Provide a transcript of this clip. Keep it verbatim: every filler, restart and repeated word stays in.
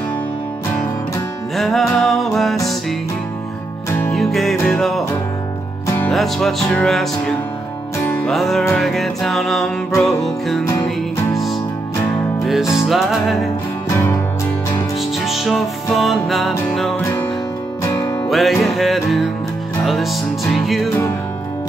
Now I see you gave it all. That's what you're asking. Father, I get down on broken knees. This life is too short for not knowing where you're heading. I listen to you.